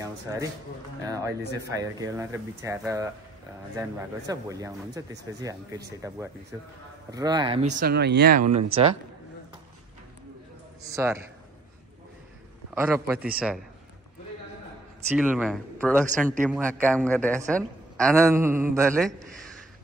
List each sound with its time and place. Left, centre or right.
0.0 s speech: centre
4.3 s speech: centre
7.8 s speech: right
10.9 s speech: centre
12.7 s speech: centre
15.0 s speech: centre
16.3 s speech: centre
16.6 s a woman's voice: centre
18.2 s speech: centre